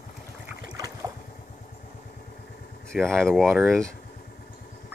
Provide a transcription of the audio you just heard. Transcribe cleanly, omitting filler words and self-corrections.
See how high the water is?